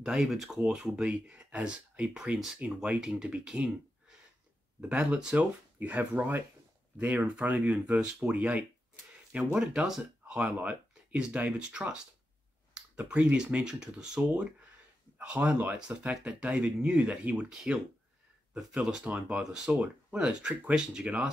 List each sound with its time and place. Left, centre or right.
0.0 s speech: centre
4.8 s speech: centre
9.5 s speech: centre
18.6 s speech: centre